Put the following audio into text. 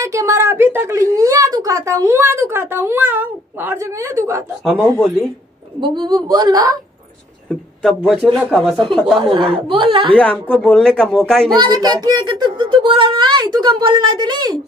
के मारा अभी तक ले यहाँ दुखाता, हुआ दुखाता, हुआ और जगह यहाँ दुखाता। हम बोली। बोला। तब बचोला का बस सब खत्म हो गई। बोला। भैया हमको बोलने का मौका ही नहीं बोले मिला। के तू बोला नहीं, तू कम बोले नहीं दिली।